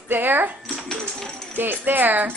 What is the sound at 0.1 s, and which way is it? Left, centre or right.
Speech, right.